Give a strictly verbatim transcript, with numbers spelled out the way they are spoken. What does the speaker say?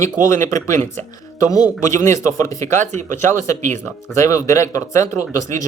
Ніколи не припиниться. Тому будівництво фортифікації почалося пізно, заявив директор Центру досліджень.